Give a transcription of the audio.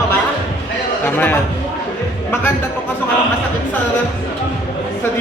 Ba? Tama yan. Maganda to kaso nga lang masakit sa.